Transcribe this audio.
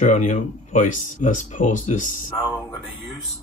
On your voice. Let's pause this. Now I'm going to use.